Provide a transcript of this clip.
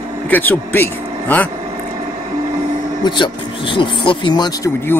You got so big, huh? What's up? This little fluffy monster with you